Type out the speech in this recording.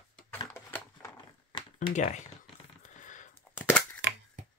Okay.